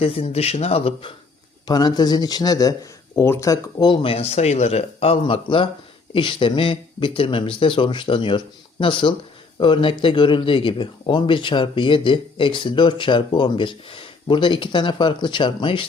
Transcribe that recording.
Parantezin dışına alıp parantezin içine de ortak olmayan sayıları almakla işlemi bitirmemizde sonuçlanıyor. Nasıl? Örnekte görüldüğü gibi 11 çarpı 7 eksi 4 çarpı 11. Burada iki tane farklı çarpma işlemi.